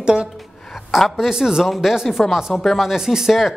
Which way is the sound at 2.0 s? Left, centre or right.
Centre.